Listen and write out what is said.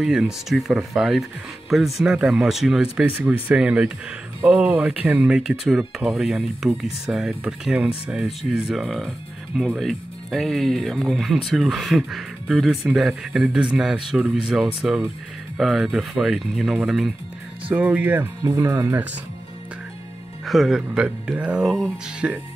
In Street Fighter 5, but it's not that much, you know. It's basically saying like, oh, I can't make it to the party on Ibuki's side, but Karin's side, she's more like, hey, I'm going to do this and that, and it does not show the results of the fight, you know what I mean? So yeah, moving on next. Videl shit.